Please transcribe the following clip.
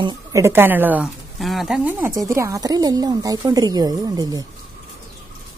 എടുക്കാനുള്ളതോ? ആ, അതങ്ങനെ ഇത് രാത്രിയിലെല്ലാം ഉണ്ടായിക്കൊണ്ടിരിക്കുവോ. ഇത് കണ്ടില്ലേ?